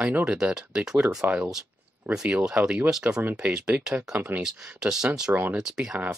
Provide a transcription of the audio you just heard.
I noted that the Twitter files revealed how the U.S. government pays big tech companies to censor on its behalf.